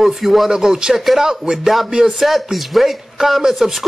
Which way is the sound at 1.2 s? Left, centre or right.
Centre.